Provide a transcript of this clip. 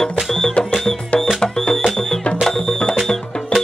(no speech)